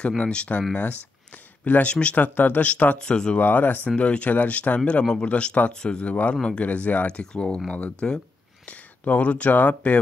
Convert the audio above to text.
Artikldan işlənməz. Birləşmiş Ştatlarda ştat sözü var. Əslində ölkələr işlənmir, amma burada ştat sözü var. Ona görə Z artiklı olmalıdır. Doğru cavab B.